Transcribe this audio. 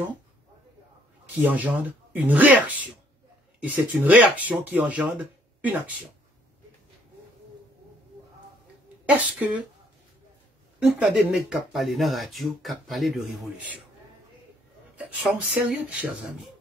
Qui engendre une réaction. Et c'est une réaction qui engendre une action. Èske m tande nèg k ap pale nan radyo, k ap pale de revolisyon? Soyons sérieux, mes chers amis.